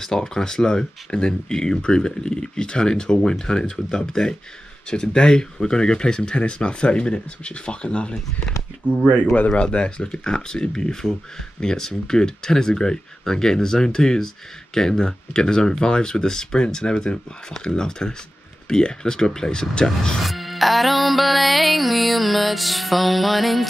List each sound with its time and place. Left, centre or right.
0.0 s speech: left
9.1 s speech: left
9.5 s speech: left
20.2 s music: centre